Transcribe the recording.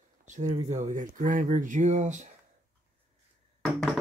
So there we go. We got Grindberg Jewels.